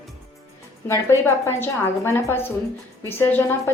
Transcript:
Ganpati बाप्पांच्या आगमनापासून विसर्जना.